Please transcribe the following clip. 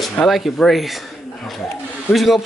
I like your braids. We should go.